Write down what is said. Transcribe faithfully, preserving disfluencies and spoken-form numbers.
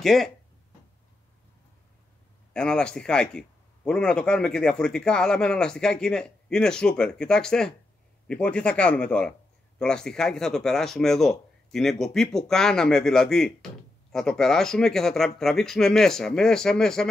Και ένα λαστιχάκι. Μπορούμε να το κάνουμε και διαφορετικά, αλλά με ένα λαστιχάκι είναι, είναι σούπερ. Κοιτάξτε. Λοιπόν, τι θα κάνουμε τώρα; Το λαστιχάκι θα το περάσουμε εδώ. Την εγκοπή που κάναμε δηλαδή θα το περάσουμε και θα τραβήξουμε μέσα. Μέσα, μέσα, μέσα.